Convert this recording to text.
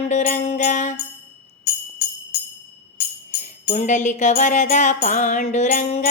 Panduranga. Pundalik Varada Panduranga.